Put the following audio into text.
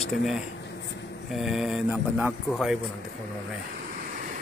してね、なんかナックファイブなんてこのね。